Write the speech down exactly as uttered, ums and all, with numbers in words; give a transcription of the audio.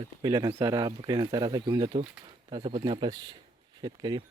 बैलांना चारा, बकऱ्यांना चारा असा घेऊन जातो. तर अशा पद्धतीने आपला शेतकरी.